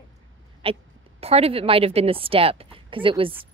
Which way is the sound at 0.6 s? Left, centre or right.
Right.